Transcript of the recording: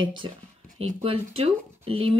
H equal to limit.